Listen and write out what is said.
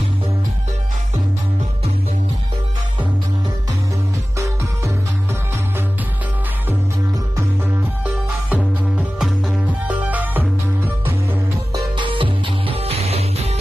(no speech)